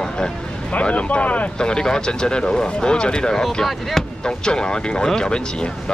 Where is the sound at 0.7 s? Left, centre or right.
Left.